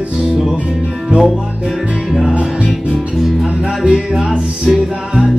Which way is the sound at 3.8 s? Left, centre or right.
Centre.